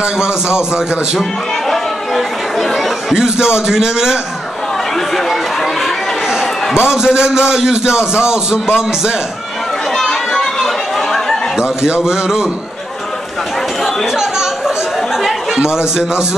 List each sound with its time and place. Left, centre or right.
0.0 s a man's voice: centre
3.1 s a man's voice: centre
6.9 s a man's voice: centre
9.9 s chatter: centre
11.5 s a man's voice: centre
15.2 s chatter: centre